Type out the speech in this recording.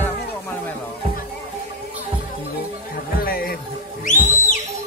Kamu kok malah melok? Gatel.